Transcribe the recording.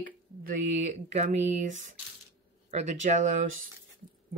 The gummies or the Jell-O.